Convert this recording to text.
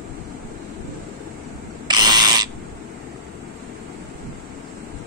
(no speech)